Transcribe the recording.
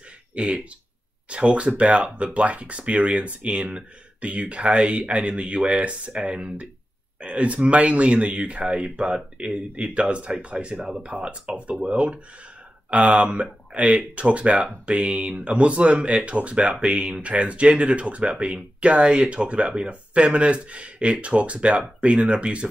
It talks about the black experience in the UK and in the US, and it's mainly in the UK, but it does take place in other parts of the world. It talks about being a Muslim, it talks about being transgendered, it talks about being gay, it talks about being a feminist, it talks about being in an abusive